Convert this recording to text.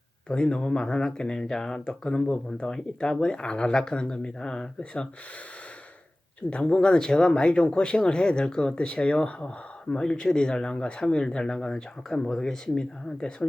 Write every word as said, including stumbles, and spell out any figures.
돈이 너무 많아놨겠네. 이제 또 그런 부분도 있다 보니 안 하려고 하는 겁니다. 그래서 좀 당분간은 제가 많이 좀 고생을 해야 될 것 같으세요. 어, 뭐 일주일이 될란가 삼 일 될란가는 정확하게 모르겠습니다. 근데 손